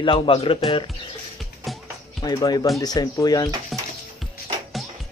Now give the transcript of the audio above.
Ilaw, mag-repair. May ibang-ibang design po yan.